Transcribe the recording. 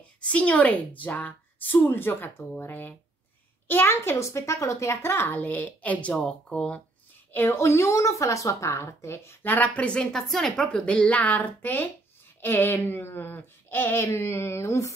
Signoreggia sul giocatore. E anche lo spettacolo teatrale è gioco. Ognuno fa la sua parte. La rappresentazione proprio dell'arte è un